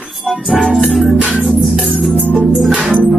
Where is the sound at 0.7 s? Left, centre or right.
Centre.